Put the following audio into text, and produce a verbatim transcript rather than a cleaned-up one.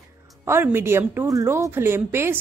और medium to low flame पे।